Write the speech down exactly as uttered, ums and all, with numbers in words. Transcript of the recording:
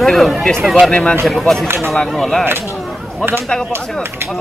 त्यो त्यस्तो गर्ने मान्छेहरूको पछि चाहिँ नलाग्नु होला है। म जनताको पक्षमा छु। म।